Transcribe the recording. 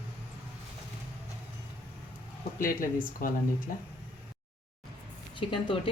ఒక ప్లేట్లో తీసుకోవాలండి. ఇట్లా చికెన్ తోటి.